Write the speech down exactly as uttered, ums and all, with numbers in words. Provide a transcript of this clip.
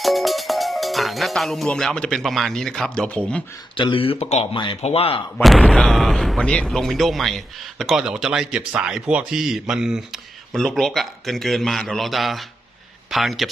อ่าหน้าตารวมๆแล้วมันจะเป็นประมาณนี้นะครับ เดี๋ยวผมจะรื้อประกอบใหม่ เพราะว่าวันเอ่อวันนี้ลง Windows ใหม่ แล้วก็เดี๋ยวจะไล่เก็บสายพวกที่มันมันรกๆอ่ะเกินๆมาเดี๋ยวเราจะ พานเก็บ